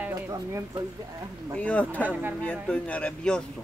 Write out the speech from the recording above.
Yo también estoy nervioso.